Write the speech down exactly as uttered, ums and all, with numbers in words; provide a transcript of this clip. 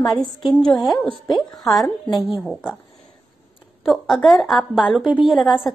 हमारी स्किन जो है उस पर हार्म नहीं होगा। तो अगर आप बालों पे भी ये लगा सकते।